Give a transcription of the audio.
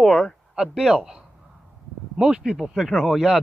Or a bill. Most people figure, oh yeah,